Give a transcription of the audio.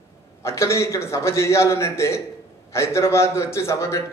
అట్లనే ఇక్కడ సభ చేయాలనంటే హైదరాబాద్ వచ్చి సభ.